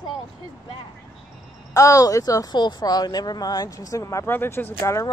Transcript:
Frog, his back. Oh, it's a full frog. Never mind. Just my brother just got it.